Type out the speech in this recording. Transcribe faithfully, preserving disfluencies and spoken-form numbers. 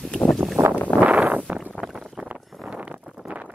(no speech)